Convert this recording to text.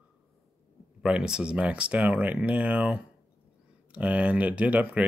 Brightness is maxed out right now. And it did upgrade.